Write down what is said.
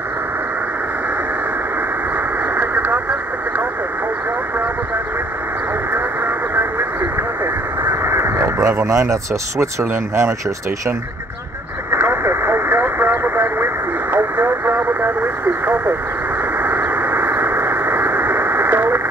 Hotel Bravo 9 Whiskey, Hotel Bravo 9 Whiskey, copy. L Bravo 9, that's a Switzerland amateur station. Hotel Bravo 9 Whiskey, Hotel Bravo 9 Whiskey, copy. Charlie.